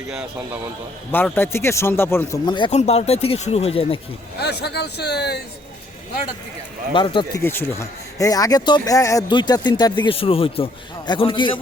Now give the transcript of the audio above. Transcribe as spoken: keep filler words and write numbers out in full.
সন্ধ্যা পর্যন্ত। বারোটায় থেকে সন্ধ্যা পর্যন্ত, মানে এখন বারোটায় থেকে শুরু হয়ে যায় নাকি? সকাল বারোটার দিকে। বারোটার থেকে শুরু হয়। এই আগে তো দুইটা তিনটার দিকে শুরু হইতো, এখন কি?